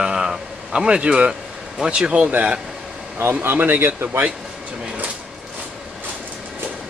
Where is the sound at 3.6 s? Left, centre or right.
Right.